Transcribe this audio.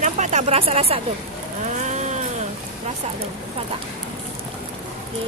Nampak tak berasap-asap tu? Berasap tu. Nampak tak? Okey.